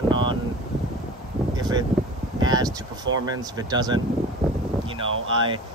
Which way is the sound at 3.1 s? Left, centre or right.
Centre.